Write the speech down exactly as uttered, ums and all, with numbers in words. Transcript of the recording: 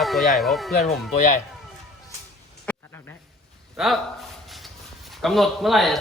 ตัวใหญ่เพราะเพื่อนผมตัวใหญ่ ตัดออกได้ แล้ว กำหนดเมื่อไหร่